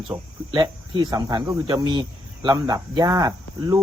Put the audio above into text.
ศพ และที่สำคัญก็คือจะมีลำดับญาติลูก